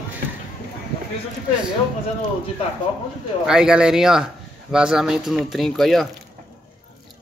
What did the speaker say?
Eu fiz um de pneu, fazendo de tacó, onde deu? Aí, galerinha, ó. Vazamento no trinco aí, ó.